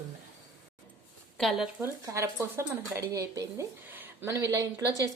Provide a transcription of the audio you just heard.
Colourful కారపూస మనకు ready అయిపోయింది. మనం ఇలా ఇంట్లో.